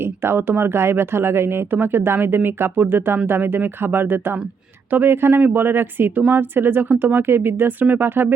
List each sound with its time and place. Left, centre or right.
0.0 s speech: right